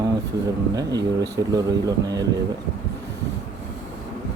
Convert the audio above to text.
చూడండి, ఈ చెరువులో రొయ్యలు ఉన్నాయో లేదో.